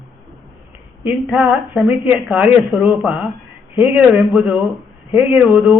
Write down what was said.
ಇಂಥ ಸಮಿತಿಯ ಕಾರ್ಯಸ್ವರೂಪ ಹೇಗಿರುವುದು?